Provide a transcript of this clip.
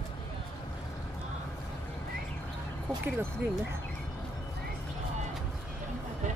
코끼리가 두 개 있네.